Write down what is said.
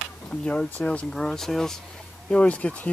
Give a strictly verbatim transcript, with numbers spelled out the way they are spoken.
Yard sales and garage sales. He always gets.